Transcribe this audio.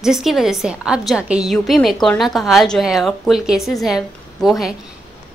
जिसकी वजह से अब जाके यूपी में कोरोना का हाल जो है और कुल केसेस है वो है।